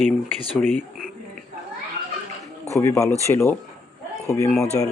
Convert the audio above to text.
ডিম খিচুড়ি খুবই ভালো ছিল, খুবই মজার।